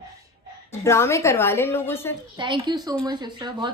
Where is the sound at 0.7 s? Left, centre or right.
Centre.